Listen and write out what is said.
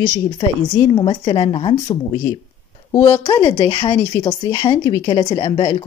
الفائزين ممثلا عن سموه. وقال الديحاني في تصريح لوكالة الأنباء.